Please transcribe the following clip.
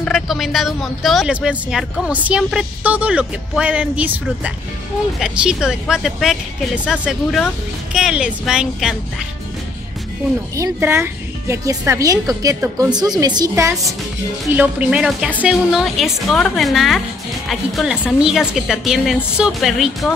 Recomendado un montón. Les voy a enseñar como siempre todo lo que pueden disfrutar. Un cachito de Coatepec que les aseguro que les va a encantar. Uno entra y aquí está bien coqueto con sus mesitas. Y lo primero que hace uno es ordenar aquí con las amigas que te atienden súper rico.